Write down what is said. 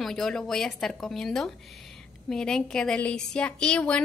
Yo lo voy a estar comiendo. Miren qué delicia. Y bueno,